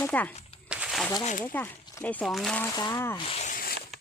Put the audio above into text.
จ้ะ เอาบ่ได้เด้อจ้ะได้สองหนอจ้า